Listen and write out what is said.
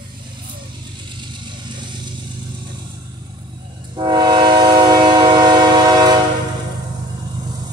(no speech)